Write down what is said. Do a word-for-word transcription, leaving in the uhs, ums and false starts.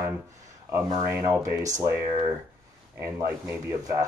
a merino base layer, and like maybe a vest.